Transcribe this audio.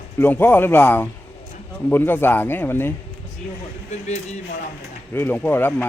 หลวงพ่อหรือเปล่า บุญข้าวสากไงวันนี้ เป็นเวทีหมอลำเลยนะ หรือหลวงพ่อรับมา